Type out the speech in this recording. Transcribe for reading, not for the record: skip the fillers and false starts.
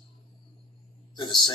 Through the same.